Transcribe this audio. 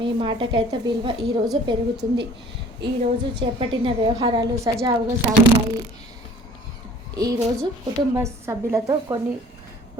మీ మాటకైతే విలువ ఈరోజు పెరుగుతుంది. ఈరోజు చేపట్టిన వ్యవహారాలు సజావుగా సాగుతాయి. ఈరోజు కుటుంబ సభ్యులతో కొన్ని.